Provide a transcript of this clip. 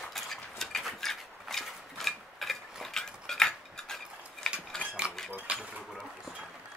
Samo da procurar.